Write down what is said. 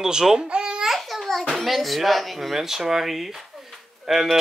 Andersom. En de mensen waren hier. De mensen waren hier. En